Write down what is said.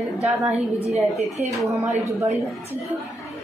ज़्यादा ही बिजी रहते थे। वो हमारी जो बड़ी बच्ची है।